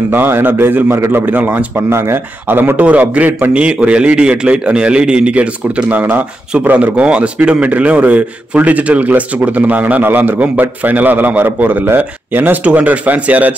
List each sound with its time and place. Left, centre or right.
0.1 s a man's voice: right
1.1 s a man's voice: right
1.9 s speech: right
2.4 s a man's voice: right
3.3 s a man's voice: right
3.5 s a man's voice: right
5.9 s a man's voice: right